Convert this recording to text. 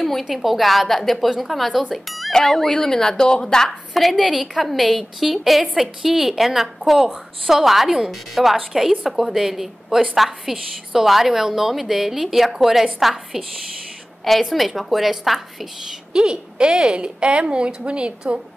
Muito empolgada, depois nunca mais eu usei. É o iluminador da Frederica Make. Esse aqui é na cor Solarium. Eu acho que é isso a cor dele. Ou Starfish. Solarium é o nome dele e a cor é Starfish. É isso mesmo, a cor é Starfish. E ele é muito bonito.